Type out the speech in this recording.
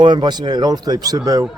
Właśnie Rolf tutaj przybył.